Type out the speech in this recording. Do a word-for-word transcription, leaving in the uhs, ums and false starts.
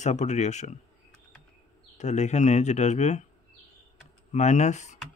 Supported reaction. তাহলে এখানে যেটা আসবে মাইনাস।